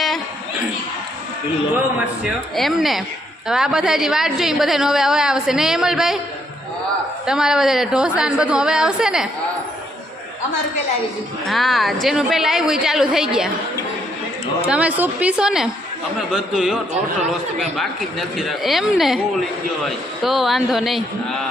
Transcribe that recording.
બહુ મસ્ત છે. એમને હવે આ બધા હજી વાટ જોઈ, બધાનું હવે હવે આવશે નહીં હેમલભાઈ? તમારા બધા ઢોસા ને બધું હવે આવશે ને? અમારું પેલા આવી ગયું. હા, જેનું પેલા આવ્યું એ ચાલુ થઈ ગયા. તમે સૂપ પીશો ને? અમે બધું યો ટોટલ વસ્તુ કઈ બાકી જ નથી રાખ્યું. એમ ને? Full enjoy. તો વાંધો નહીં. હા.